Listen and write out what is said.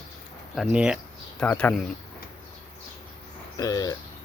อันนี้ถ้าท่าน